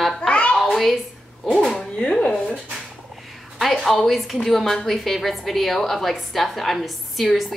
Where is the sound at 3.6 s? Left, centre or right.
Centre.